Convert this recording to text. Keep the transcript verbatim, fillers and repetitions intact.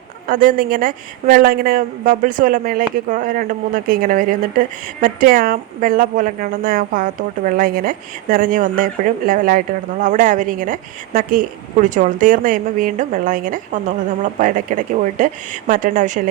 അതിൽ നിന്നിങ്ങനെ വെള്ളം ഇങ്ങനെ ബബിൾസ് പോലെ മേലേക്ക് രണ്ട് മൂന്നൊക്കെ ഇങ്ങനെ വരും. എന്നിട്ട് മറ്റേ ആ വെള്ള പോലെ കാണുന്ന ആ ഭാഗത്തോട്ട് വെള്ളം ഇങ്ങനെ നിറഞ്ഞ് വന്ന് എപ്പോഴും ലെവലായിട്ട് കിടന്നോളും. അവിടെ അവരിങ്ങനെ നക്കി കുടിച്ചോളും. തീർന്നു കഴിയുമ്പോൾ വീണ്ടും വെള്ളം ഇങ്ങനെ വന്നോളും. നമ്മളപ്പോൾ ഇടയ്ക്കിടയ്ക്ക് പോയിട്ട് മാറ്റേണ്ട ആവശ്യമില്ല.